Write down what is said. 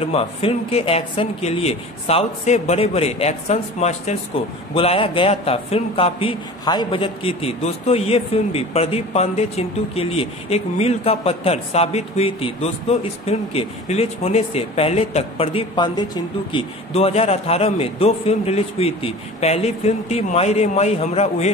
Sharma. Film के action के लिए साउथ से बड़े बड़े एक्शन मास्टर्स को बुलाया गया था। फिल्म काफी हाई बजट की थी। दोस्तों ये फिल्म भी प्रदीप पांडे चिंटू के लिए एक मील का पत्थर साबित हुई थी। दोस्तों इस फिल्म के रिलीज होने से पहले तक प्रदीप पांडे चिंटू की 2018 में दो फिल्म रिलीज हुई थी। पहली फिल्म थी माई रे माई हमरा उहे।